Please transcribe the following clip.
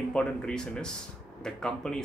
Important reason is the company.